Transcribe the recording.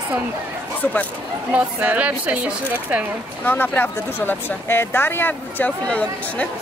Są super. Mocne, lepsze niż rok temu. No naprawdę, dużo lepsze. Daria, Wydział Filologiczny.